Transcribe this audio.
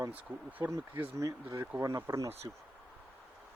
У формі клізми для лікування проносів.